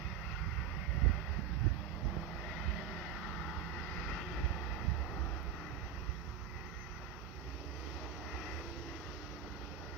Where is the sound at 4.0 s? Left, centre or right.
Centre.